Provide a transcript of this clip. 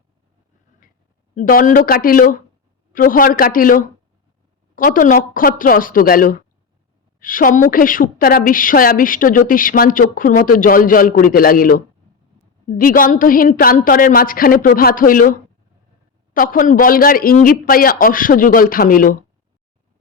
দণ্ড কাটিল, প্রহর কাটিল, কত নক্ষত্র অস্ত গেল। সম্মুখে শুকতারা বিস্ময়াবিষ্ট জ্যোতিষ্মান চক্ষুর মতো জল জল করিতে লাগিল। দিগন্তহীন প্রান্তরের মাঝখানে প্রভাত হইল। তখন বলগার ইঙ্গিত পাইয়া অশ্বযুগল থামিল।